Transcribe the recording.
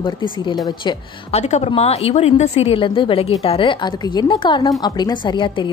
செம்பருத்தி சீரியலை வச்சு. அதுக்கப்புறமா இவர் இந்த சீரியல்ல இருந்து விலகிட்டாரு. அதுக்கு என்ன காரணம் அப்படின்னு சரியா தெரியல.